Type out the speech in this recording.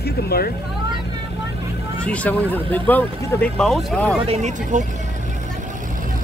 Cucumber. She's selling to the big boat? To the big boats because they need to cook.